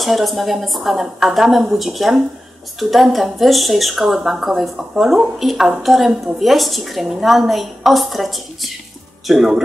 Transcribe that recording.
Dzisiaj rozmawiamy z panem Adamem Budzikiem, studentem Wyższej Szkoły Bankowej w Opolu i autorem powieści kryminalnej Ostre Cięcie. Dzień dobry.